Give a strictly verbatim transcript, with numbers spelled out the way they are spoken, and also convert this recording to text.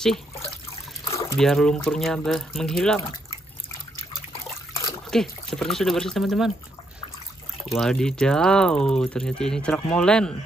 Biar lumpurnya menghilang. Oke, sepertinya sudah bersih teman-teman. Wadidaw, ternyata ini truk molen.